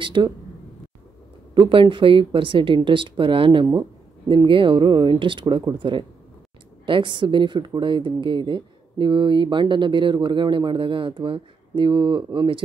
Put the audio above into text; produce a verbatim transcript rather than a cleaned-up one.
Next two point five percent interest per annum ನಿಮಗೆ ಅವರು interest ಕೂಡ ಕೊಡ್ತಾರೆ. ಟ್ಯಾಕ್ಸ್ ಬೆನಿಫಿಟ್ ಕೂಡ ನಿಮಗೆ ಇದೆ. ನೀವು ಈ ಬಾಂಡನ್ನು ಬೇರೆಯವ್ರಿಗೆ ವರ್ಗಾವಣೆ ಮಾಡಿದಾಗ ಅಥವಾ ನೀವು ಮೆಚು.